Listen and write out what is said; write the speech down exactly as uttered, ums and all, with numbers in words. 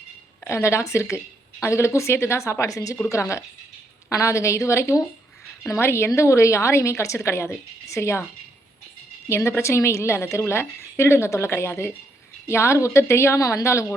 அந்த டாக்ஸ் இருக்குது. அதுகளுக்கும் சேர்த்து தான் சாப்பாடு செஞ்சு கொடுக்குறாங்க. ஆனால் அதுங்க இது வரைக்கும் அந்த மாதிரி எந்த ஒரு யாரையுமே கடிச்சது கிடையாது. சரியா? எந்த பிரச்சனையுமே இல்லை அந்த தெருவில். திருடுங்க தொல்லை கிடையாது. யார் ஒருத்தர் தெரியாமல் வந்தாலும் கூட.